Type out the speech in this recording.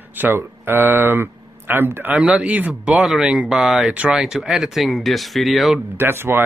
So I'm not even bothering by trying to editing this video. That's why.